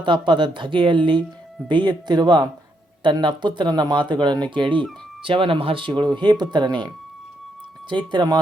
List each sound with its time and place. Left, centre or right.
0.0 s speech: right
1.6 s speech: right